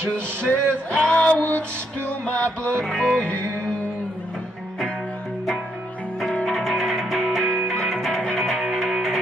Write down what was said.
Says I would spill my blood for you.